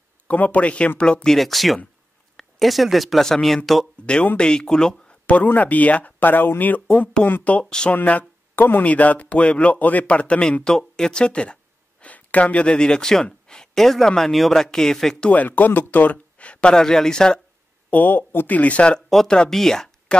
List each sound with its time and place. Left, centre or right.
0.3 s speech: left
1.3 s speech: centre
4.0 s speech: left
5.2 s speech: left
10.6 s speech: centre
15.2 s speech: left; by 17.4 s centre
17.8 s speech: left
18.5 s speech: left; by 19.9 s centre
20.1 s speech: left